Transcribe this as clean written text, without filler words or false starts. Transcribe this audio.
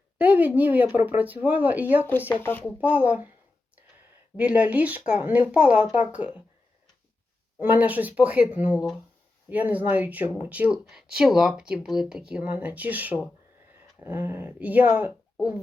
9 днів я пропрацювала, і якось я так упала біля ліжка. Не впала, а так мене щось похитнуло. Я не знаю чому. Чи лапті були такі в мене, чи що. Я